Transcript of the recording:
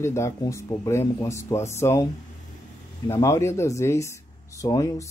Lidar com os problemas, com a situação. E na maioria das vezes, sonhos.